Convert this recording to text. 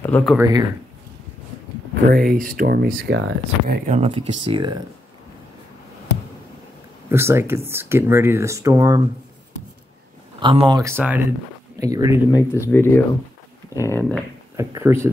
But look over here. Gray, stormy skies, right? I don't know if you can see that. Looks like it's getting ready to storm. I'm all excited. I get ready to make this video, and that accursed